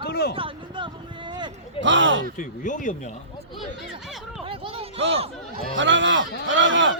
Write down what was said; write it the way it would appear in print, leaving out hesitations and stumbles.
끊어. 가! 저 이거 여기 없냐? 가! 사랑아! 사랑아!